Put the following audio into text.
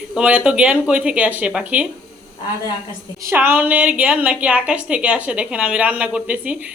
তোমার এত জ্ঞান কই থেকে আসে পাখি? আরে আকাশ থেকে। শাওনের জ্ঞান নাকি আকাশ থেকে আসে। দেখেন আমি রান্না করতেছি।